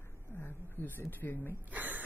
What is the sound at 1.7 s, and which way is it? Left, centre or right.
Speech, right.